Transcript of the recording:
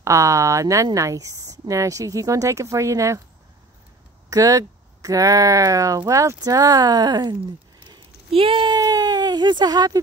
Ah, not nice. Now he gonna take it for you now. Good girl. Well done. Yay! Who's a happy